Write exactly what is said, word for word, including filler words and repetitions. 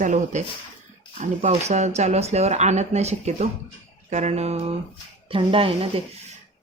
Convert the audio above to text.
चालू होते आणि पावसाळा चालू असल्यावर आणत नाही शक्यतो, कारण थंड आहे ना ते.